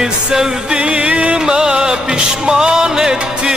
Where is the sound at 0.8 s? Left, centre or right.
Right.